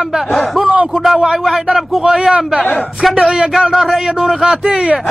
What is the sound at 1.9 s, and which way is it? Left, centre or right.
A man's voice, centre.